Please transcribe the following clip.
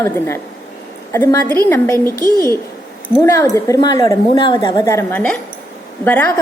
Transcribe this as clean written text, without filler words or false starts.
நாள். அது மாதிரி நம்ம இன்னைக்கு மூணாவது பெருமாளோட மூணாவது அவதாரமான வராக.